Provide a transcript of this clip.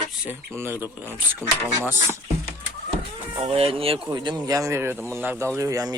Hepsi. Bunları da koyalım, sıkıntı olmaz. Oraya niye koydum? Yem veriyordum. Bunlar da alıyor yem.